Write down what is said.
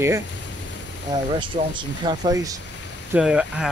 Here, restaurants and cafes to